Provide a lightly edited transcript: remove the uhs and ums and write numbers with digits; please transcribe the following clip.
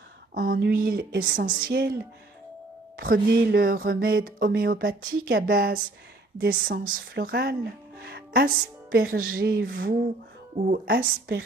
En huile essentielle, prenez le remède homéopathique à base d'essence florale. Aspergez-vous ou aspergez.